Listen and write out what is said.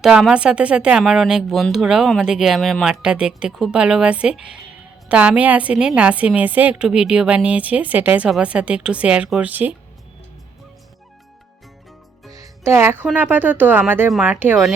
তো আমার সাথে সাথে আমার অনেক বন্ধুরাও আমাদের গ্রামের মাঠটা দেখতে খুব ভালোবাসে। তো আমি আসিনি, নাসিম এসে একটু ভিডিও বানিয়েছে, সেটাই সবার সাথে একটু শেয়ার করছি। তো এখন আপাতত আমাদের মাঠে অনেক।